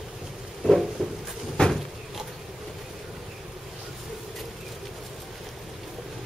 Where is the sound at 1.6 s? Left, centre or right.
Left.